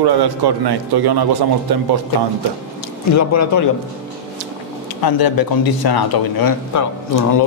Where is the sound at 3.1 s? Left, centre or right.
Left.